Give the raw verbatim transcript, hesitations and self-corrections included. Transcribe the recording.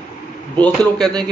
बहुत से लोग कहते हैं कि।